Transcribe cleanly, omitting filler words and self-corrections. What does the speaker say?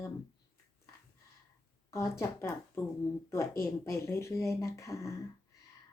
ม ก็จะปรับปรุงตัวเองไปเรื่อยๆนะคะ